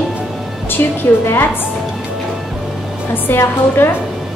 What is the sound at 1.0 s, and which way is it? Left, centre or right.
Speech, left.